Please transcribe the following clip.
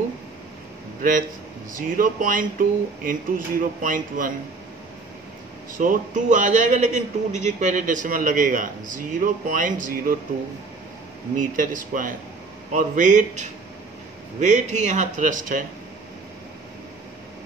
Breadth 0.2 into 0.1, so 2 आ जाएगा, लेकिन 2 digit पहले डेसिमल लगेगा, 0.02 मीटर स्क्वायर। और वेट ही यहाँ थ्रस्ट है।